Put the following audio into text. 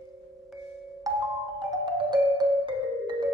(no speech)